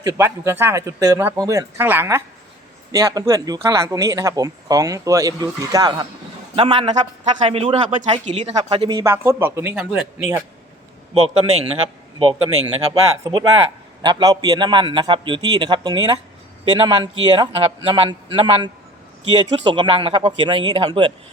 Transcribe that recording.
จุดวัดอยู่ข้างๆกับจุดเติมนะครับเพื่อนๆข้างหลังนะ นี่ครับเพื่อนๆอยู่ข้างหลังตรงนี้นะครับผมของตัว MU49 นะครับน้ำมันนะครับถ้าใครไม่รู้นะครับว่าใช้กี่ลิตรนะครับเขาจะมีบาร์โค้ดบอกตรงนี้ครับเพื่อนนี่ครับ บอกตำแหน่งนะครับ บอกตำแหน่งนะครับ ว่าสมมติว่านะครับเราเปลี่ยนน้ำมันนะครับ อยู่ที่นะครับตรงนี้นะเป็นน้ำมันเกียร์เนาะนะครับน้ำมันเกียร์ชุดส่งกำลังนะครับเขาเขียนไว้อย่างนี้นะครับเพื่อน